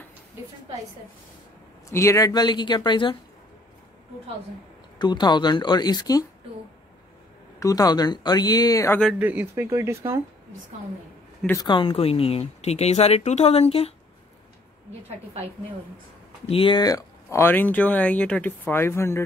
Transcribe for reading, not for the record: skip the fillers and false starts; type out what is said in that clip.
Different price है। ये red वाले की क्या प्राइस है? 2000। 2000। और इसकी? 2000। और ये अगर इस पे कोई डिस्काउंट? डिस्काउंट नहीं। डिस्काउंट कोई नहीं है, ठीक है। ये सारे 2000 के? ये 35 में ऑरेंज। ये ऑरेंज जो है ये 3500।